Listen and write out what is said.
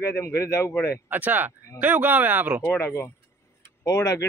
हम घरे जावू पड़े। अच्छा, हाँ। कयो गांव है आपरो? पोवड़ा गांव। पोवड़ा।